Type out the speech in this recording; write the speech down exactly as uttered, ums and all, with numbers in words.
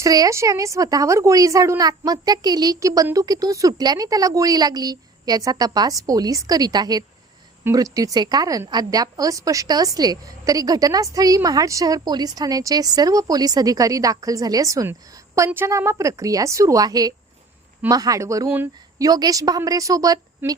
श्रेयश याने स्वतःवर गोळी झाडून आत्महत्या केली की बंदुकीतून सुटल्याने त्याला गोळी लागली, याचा तपास पोलीस करीत आहेत. मृत्यूचे कारण अद्याप अस्पष्ट असले तरी घटनास्थळी महाड शहर पोलीस ठाण्याचे सर्व पोलीस अधिकारी दाखल झाले असून पंचनामा प्रक्रिया सुरू आहे. महाडवरून योगेश भांबरेसोबत मी.